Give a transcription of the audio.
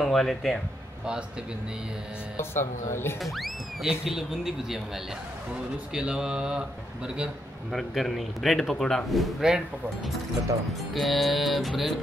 मंगवा लेते हैं। पास्ते भी नहीं है। डोसा मंगा लिया। 1 किलो बूंदी भुजिया मंगा लिया। और उसके अलावा बर्गर। बर्गर नहीं, ब्रेड पकौड़ा। ब्रेड पकौड़ा। बताओ। के ब्रेड।